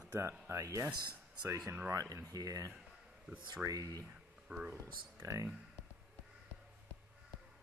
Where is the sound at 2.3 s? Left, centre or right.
Right.